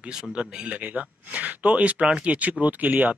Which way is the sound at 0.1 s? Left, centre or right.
Centre.